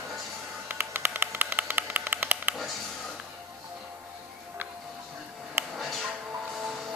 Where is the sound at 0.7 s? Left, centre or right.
Right.